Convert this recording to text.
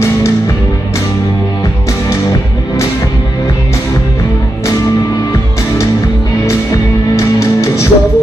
The trouble.